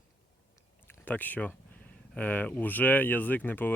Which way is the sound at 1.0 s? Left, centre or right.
Left.